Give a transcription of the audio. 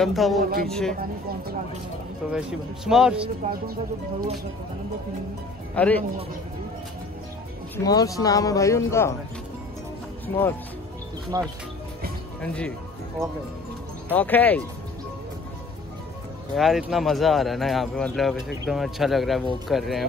था वो पीछे, तो वैसी स्मर्फ्स, अरे स्मर्फ्स नाम है भाई उनका, स्मर्फ्स, स्मर्फ्स। हाँ जी, ओके ओके। यार इतना मज़ा आ रहा है ना यहाँ पे, मतलब एकदम अच्छा लग रहा है, वॉक कर रहे हैं।